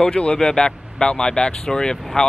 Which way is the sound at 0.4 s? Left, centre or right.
Left.